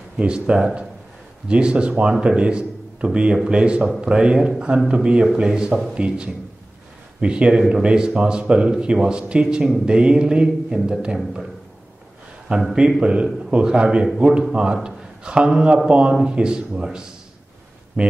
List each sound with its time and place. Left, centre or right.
0.2 s a man's voice: centre
12.4 s a man's voice: centre